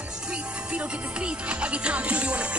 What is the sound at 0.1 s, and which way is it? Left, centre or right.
Music, right.